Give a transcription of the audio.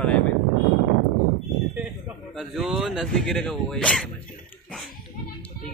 और जो नज़दीक गिरेगा वो वही समझ।